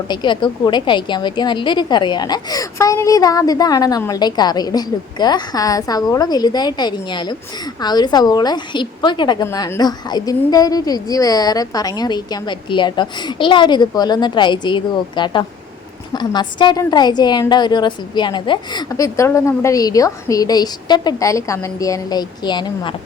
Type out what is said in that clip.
പൊറോട്ടയ്ക്കും ഒക്കെ കൂടെ കഴിക്കാൻ പറ്റിയ നല്ലൊരു കറിയാണ്. ഫൈനലി ഇതാണ് നമ്മളുടെ കറിയുടെ ലുക്ക്. സവോള വലുതായിട്ട് അരിഞ്ഞാലും ആ ഒരു സവോള ഇപ്പോൾ കിടക്കുന്നതുണ്ടോ, ഇതിന്റെ ഒരു രുചി വേറെ പറഞ്ഞറിയിക്കാൻ പറ്റില്ല കേട്ടോ. എല്ലാവരും ഇതുപോലെ ഒന്ന് ട്രൈ ചെയ്ത് നോക്കുക കേട്ടോ. മസ്റ്റായിട്ടും ട്രൈ ചെയ്യേണ്ട ഒരു റെസിപ്പിയാണിത്. അപ്പോൾ ഇത്രയുള്ളൂ നമ്മുടെ വീഡിയോ. വീഡിയോ ഇഷ്ടപ്പെട്ടാൽ കമൻറ്റ് ചെയ്യാനും ലൈക്ക് ചെയ്യാനും മറക്കരുത്.